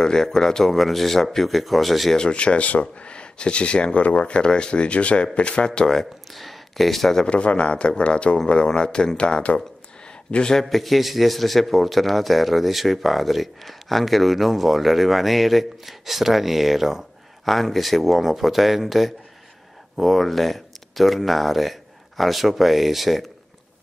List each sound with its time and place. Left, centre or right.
0.0 s speech: centre
2.1 s speech: left
5.8 s speech: centre
6.3 s speech: centre
7.2 s speech: left
10.4 s speech: centre
10.7 s a man's voice: centre